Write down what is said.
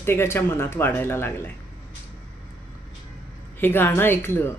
प्रत्येकाच्या मनात वाढायला लागलाय. हे गाणं ऐकलं.